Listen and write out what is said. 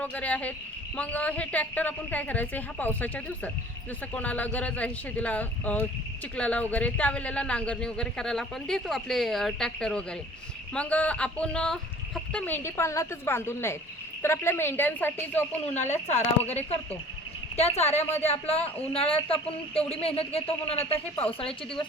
वगैरे आहेत. मग हे ट्रॅक्टर आपण काय करायचं, ह्या पावसाच्या दिवसात जसं कोणाला गरज आहे शेतीला, चिखलाला वगैरे, त्यावेळेला नांगरणी वगैरे करायला आपण देतो आपले ट्रॅक्टर वगैरे. मग आपण फक्त मेंढी पालनातच बांधून नाहीत, तर आपल्या मेंढ्यांसाठी जो आपण उन्हाळ्यात चारा वगैरे करतो, त्या चाऱ्यामध्ये आपला उन्हाळ्यात आपण तेवढी मेहनत घेतो, म्हणून आता हे पावसाळ्याचे दिवस.